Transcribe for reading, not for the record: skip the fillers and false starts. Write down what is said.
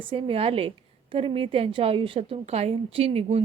पैसे मिळाले तर मी त्यांच्या आयुष्यातून कायमची निघून.